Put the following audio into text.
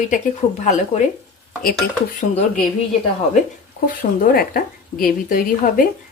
এটাকে খুব ভালো করে, এতে খুব সুন্দর গ্রেভি যেটা হবে, খুব সুন্দর একটা গ্রেভি তৈরি হবে।